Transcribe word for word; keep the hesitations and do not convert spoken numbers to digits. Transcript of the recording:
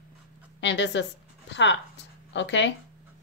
And this is pot, okay?